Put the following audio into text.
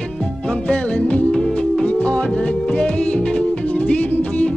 Come telling me the other day she didn't even.